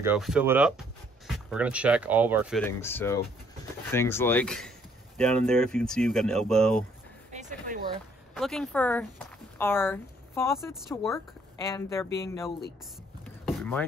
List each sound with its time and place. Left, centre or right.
0.0 s speech: centre
7.3 s a sound: right
8.4 s speech: centre
13.2 s chopping: centre